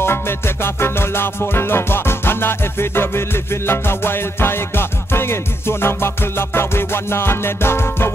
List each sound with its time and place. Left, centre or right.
0.0 s music: left